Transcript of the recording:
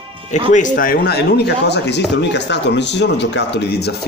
E questa è l'unica cosa che esiste, l'unica statua, non ci sono giocattoli di Zaffiro.